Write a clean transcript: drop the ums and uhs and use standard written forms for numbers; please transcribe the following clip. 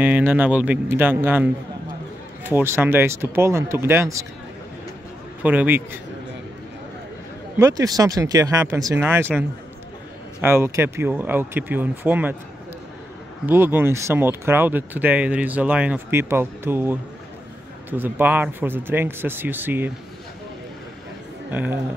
And then I will be gone for some days to Poland, to Gdansk, for a week. But if something happens in Iceland, I will keep you informed. Blue Lagoon is somewhat crowded today. There is a line of people to the bar for the drinks, as you see.